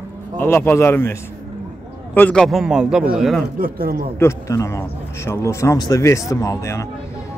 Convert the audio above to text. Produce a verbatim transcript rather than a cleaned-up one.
Allah bazarını versin. Öz qapının malı da bunlar, elə mi? Dörd dənə mal. Dörd dənə mal. İnşallah olsun. Hamısı da vesti maldır yəni.